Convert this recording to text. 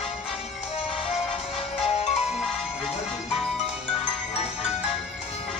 I like the new system.